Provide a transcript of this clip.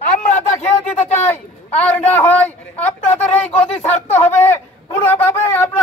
আমরা দেখিয়ে দিতে চাই, আর না হয় আপনাদের এই গদি ছাড়তে হবে। কোনোভাবেই আমরা।